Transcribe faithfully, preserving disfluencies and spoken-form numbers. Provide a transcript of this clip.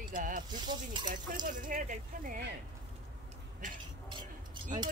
가 불법이니까 철거를 해야 될 판에.